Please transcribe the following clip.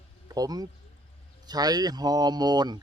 ผม ใช้ฮอร์โมน